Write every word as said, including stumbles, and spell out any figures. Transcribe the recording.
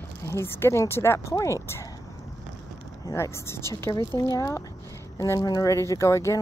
He's getting to that point. He likes to check everything out. And then when we're ready to go again,